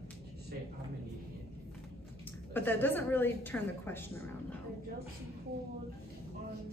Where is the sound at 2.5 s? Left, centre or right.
Centre.